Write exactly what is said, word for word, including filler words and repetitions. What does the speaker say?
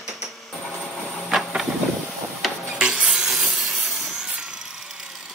(no speech)